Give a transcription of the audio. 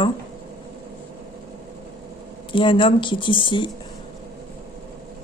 Il y a un homme qui est ici.